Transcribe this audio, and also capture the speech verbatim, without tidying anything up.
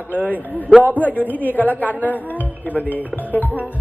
เลย รอเพื่อนอยู่ที่นี่กันแล้วกันนะ พี่มณี เพคะ